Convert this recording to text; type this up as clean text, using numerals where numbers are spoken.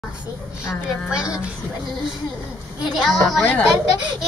Así. Y después queríamos molestarte.